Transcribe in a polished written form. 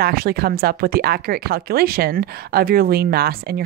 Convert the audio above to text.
Actually comes up with the accurate calculation of your lean mass and your